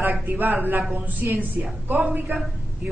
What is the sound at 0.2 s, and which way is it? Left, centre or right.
A woman's voice, right.